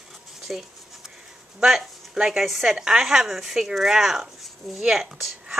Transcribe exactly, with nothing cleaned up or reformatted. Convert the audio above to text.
See? But like I said, I haven't figured out yet.